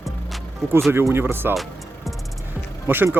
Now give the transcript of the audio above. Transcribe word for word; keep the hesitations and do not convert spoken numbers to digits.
У кузові універсал. Машинка.